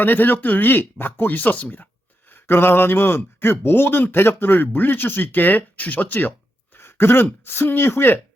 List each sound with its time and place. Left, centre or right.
0.0 s speech: left
6.7 s throat clearing: left
7.4 s speech: left